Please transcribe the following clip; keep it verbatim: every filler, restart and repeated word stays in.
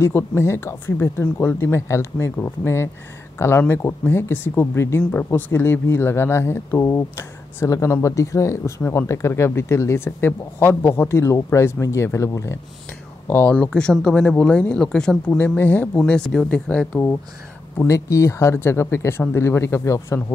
Coat में है, काफ़ी बेहतरीन क्वालिटी में, हेल्थ में, ग्रोथ में है, कलर में, कोट में है। किसी को ब्रीडिंग पर्पज़ के लिए भी लगाना है तो सेलर का नंबर दिख रहा है, उसमें कांटेक्ट करके आप डिटेल ले सकते हैं। बहुत बहुत ही लो प्राइस में ये अवेलेबल है। और लोकेशन तो मैंने बोला ही नहीं, लोकेशन पुणे में है। पुणे से वीडियो देख रहा है तो पुणे की हर जगह पे cash on delivery का भी ऑप्शन हो।